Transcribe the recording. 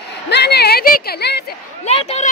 معنى هذيك لا.